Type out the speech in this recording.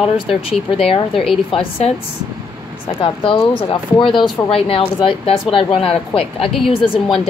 They're cheaper there. They're 85 cents. So I got those. I got 4 of those for right now because that's what I run out of quick. I could use this in one